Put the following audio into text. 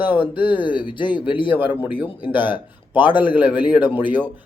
வந்து விஜய் வெளியே வர முடியும், இந்த பாடல்களை வெளியிட முடியும்.